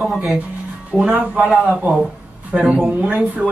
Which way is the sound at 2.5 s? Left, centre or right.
Centre.